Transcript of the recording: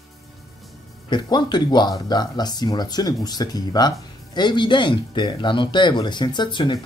Per quanto riguarda la stimolazione gustativa, è evidente la notevole sensazione.